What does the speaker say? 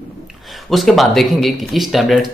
उसके बाद देखेंगे कि इस टैबलेट